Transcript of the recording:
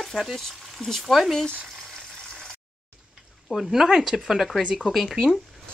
Fertig. Ich freue mich. Und noch ein Tipp von der Crazy Cooking Queen.